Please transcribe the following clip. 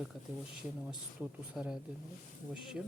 Викати вощину ось тут усередину вощину.